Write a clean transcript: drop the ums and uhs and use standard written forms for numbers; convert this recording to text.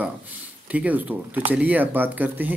ठीक है दोस्तों, तो चलिए अब बात करते हैं।